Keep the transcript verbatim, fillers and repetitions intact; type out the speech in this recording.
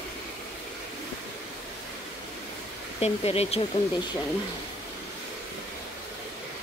Temperature condition.